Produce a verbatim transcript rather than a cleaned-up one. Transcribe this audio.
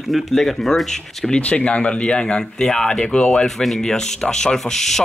Nyt lækkert merch. Skal vi lige tjekke en gang, hvad der lige er engang. Det her, det er gået over al forventning. Vi har, der er solgt for så.